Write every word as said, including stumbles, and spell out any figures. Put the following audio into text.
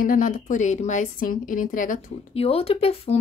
Ainda nada por ele, mas sim, ele entrega tudo. E outro perfume